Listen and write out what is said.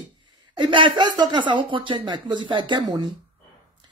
In my first talk as I won't come change my clothes if I get money.